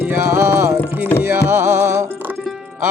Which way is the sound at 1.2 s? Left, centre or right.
Right.